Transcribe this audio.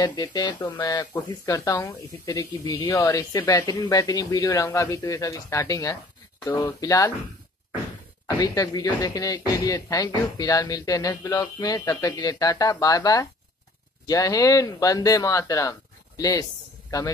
देते हैं तो मैं कोशिश करता हूँ इसी तरह की वीडियो और इससे बेहतरीन बेहतरीन वीडियो लाऊंगा। अभी तो ये सब स्टार्टिंग है। तो फिलहाल अभी तक वीडियो देखने के लिए thank you. फिलहाल मिलते हैं नेक्स्ट ब्लॉग में, तब तक के लिए tata bye bye, जय हिंद, वंदे मातरम। Please comment.